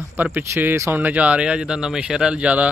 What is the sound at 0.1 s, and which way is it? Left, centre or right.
Speech, centre.